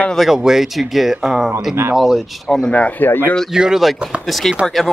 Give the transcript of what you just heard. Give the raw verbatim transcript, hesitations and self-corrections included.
Kind of like a way to get um, On the map. acknowledged on the map. Yeah, you go to you go to like the skate park. Everyone.